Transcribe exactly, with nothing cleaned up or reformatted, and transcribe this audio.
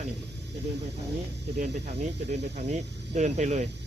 นี่จะเดินไปทางนี้ จะเดินไปทางนี้ จะเดินไปทางนี้ เดินไปเลย